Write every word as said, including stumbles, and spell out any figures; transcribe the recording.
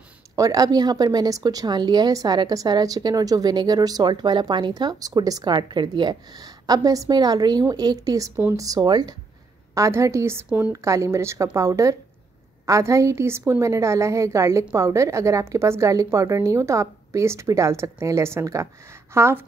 और अब यहाँ पर मैंने इसको छान लिया है सारा का सारा चिकन, और जो विनेगर और सॉल्ट वाला पानी था उसको डिस्कार्ड कर दिया है। अब मैं इसमें डाल रही हूँ एक टीस्पून सॉल्ट, आधा टीस्पून काली मिर्च का पाउडर, आधा ही टीस्पून मैंने डाला है गार्लिक पाउडर। अगर आपके पास गार्लिक पाउडर नहीं हो तो आप पेस्ट भी डाल सकते हैं लहसुन का। हाफ।